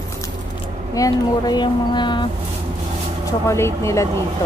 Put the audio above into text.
Yan, mura yung mga chocolate nila dito.